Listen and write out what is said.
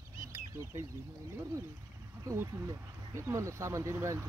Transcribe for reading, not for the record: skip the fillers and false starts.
तो पैसे देईन. म्हणलं बरोबर आहे. आता उचलून न्या. तेच म्हणलं सामान त्याने बाहेर.